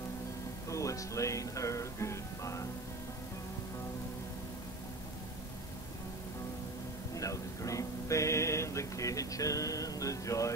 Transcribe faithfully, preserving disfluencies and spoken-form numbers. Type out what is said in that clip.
Who had slain her good man. Now the creep in the kitchen, the joy.